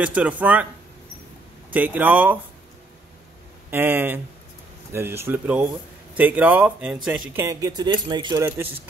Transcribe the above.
This to the front, take it off, and let's just flip it over. Take it off, and since you can't get to this, make sure that this is